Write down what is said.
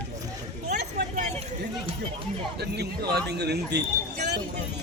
நீங்க வாதிங்க நிந்தி.